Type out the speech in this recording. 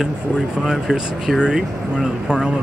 10:45, here's security going to the Parliament.